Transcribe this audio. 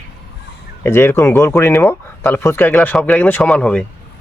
এই যে এরকম গোল করে নেব, তাহলে ফুচকাগুলো সবগুলো কিন্তু সমান হবে।